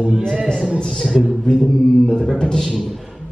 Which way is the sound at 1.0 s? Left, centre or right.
Centre.